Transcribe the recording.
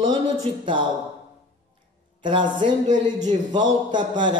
Fulano de Tal, trazendo ele de volta para